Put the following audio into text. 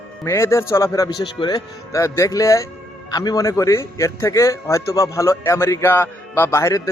মেয়েদের চলাফেরা বিশেষ করে তা দেখলে আমি মনে করি এর থেকে হয়তো বা ভালো আমেরিকা বা বাইরের।